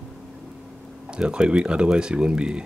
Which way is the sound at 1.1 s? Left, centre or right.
Centre.